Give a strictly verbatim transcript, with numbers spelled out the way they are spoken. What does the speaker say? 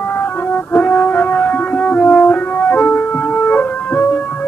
(no speech)